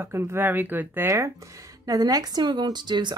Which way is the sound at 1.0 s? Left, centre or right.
Right.